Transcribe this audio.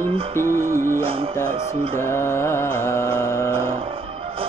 Mimpi yang tak sudah.